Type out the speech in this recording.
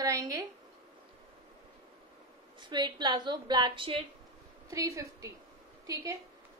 आएंगे straight palazzo, black shade, 350, ठीक है।